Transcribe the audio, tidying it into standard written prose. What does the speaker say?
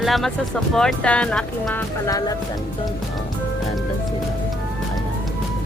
Salamat sa suporta ng aking mga kalalabs andun. Oh, andun sila. Ayan.